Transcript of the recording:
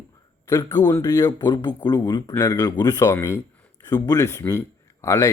தெற்கு ஒன்றிய பொறுப்புக்குழு உறுப்பினர்கள் குருசாமி, சுப்புலட்சுமி, அலை.